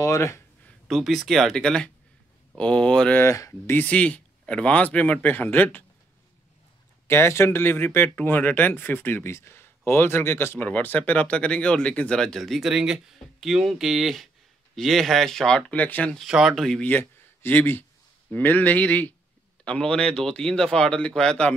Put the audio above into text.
और 2 पीस के आर्टिकल हैं और DC advance payment पे 100, cash on delivery पे 250 रुपीज़। होलसेल के कस्टमर व्हाट्सएप पे रब्ता करेंगे और लेकिन ज़रा जल्दी करेंगे क्योंकि ये है short collection, short हुई हुई है, ये भी मिल नहीं रही। हम लोगों ने 2-3 दफ़ा ऑर्डर लिखवाया था।